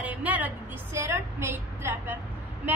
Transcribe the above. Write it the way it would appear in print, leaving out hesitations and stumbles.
Melody di Sharon May Draper.